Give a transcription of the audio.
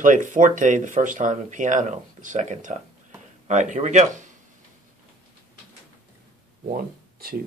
Play it forte the first time and piano the second time. All right, here we go. 1, 2,